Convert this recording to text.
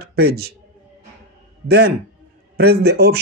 Page. Then press the option.